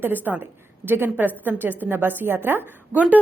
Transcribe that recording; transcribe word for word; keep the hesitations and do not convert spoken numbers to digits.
తెలుస్తోంది. జగన్ ప్రస్తుతం చేస్తున్న బస్సు యాత్ర గుంటూరు.